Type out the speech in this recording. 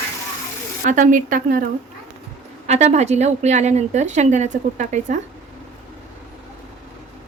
आता मीठ टाकणार आहोत. आता भाजीला उकळी आल्यानंतर शेंगदाण्याचा कूट टाकायचा.